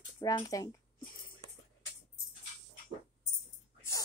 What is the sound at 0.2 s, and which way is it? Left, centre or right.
Speech, centre.